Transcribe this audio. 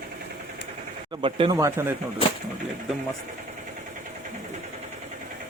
ಬಟ್ಟೆನೂ ಭಾಳ ಚಂದ ಐತೆ ನೋಡ್ರಿ. ನೋಡ್ರಿ, ಎಕ್ದಮ್ ಮಸ್ತ್.